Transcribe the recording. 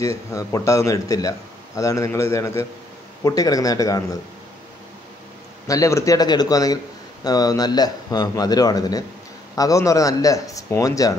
പൊട്ടാതൊന്നും എടുത്തില്ല. അതാണ് നിങ്ങൾ ഇത് കണക്ക് പൊട്ടിക്കിടക്കുന്നതായിട്ട് കാണുന്നത്. നല്ല വൃത്തിയായിട്ടൊക്കെ എടുക്കുകയാണെങ്കിൽ നല്ല മധുരമാണിതിന്. അകമെന്ന് പറഞ്ഞാൽ നല്ല സ്പോഞ്ചാണ്.